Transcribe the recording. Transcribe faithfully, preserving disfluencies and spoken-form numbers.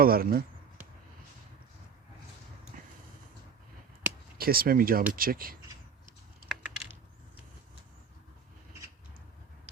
Buralarını kesmem icap edecek.